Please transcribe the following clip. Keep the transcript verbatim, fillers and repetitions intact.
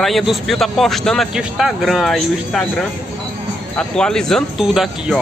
Rainha dos Pios tá postando aqui o Instagram aí, o Instagram atualizando tudo aqui, ó.